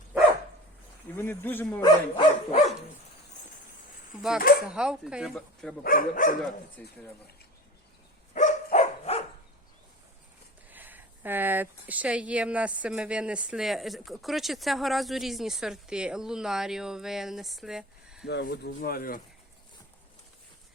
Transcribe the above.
І вони дуже молоденькі листочки. Бакс гавкає. Треба поляти цей треба. Ще є в нас, ми винесли. Коротше, цього разу різні сорти. Лунаріо винесли. Да, от лунаріо.